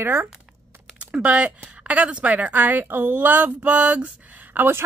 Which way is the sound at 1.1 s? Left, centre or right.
Centre.